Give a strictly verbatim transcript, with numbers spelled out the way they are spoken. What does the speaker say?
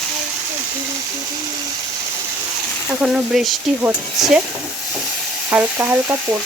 এখনো বৃষ্টি হচ্ছে, হালকা হালকা পড়ছে।